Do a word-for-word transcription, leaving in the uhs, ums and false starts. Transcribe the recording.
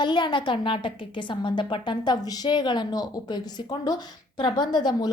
ಕಲ್ಯಾಣ ಕರ್ನಾಟಕಕ್ಕೆ ಸಂಬಂಧಪಟ್ಟಂಥ ವಿಷಯಗಳನ್ನು ಉಪಯೋಗಿಸಿಕೊಂಡು ಪ್ರಬಂಧದ ಮೂಲಕ.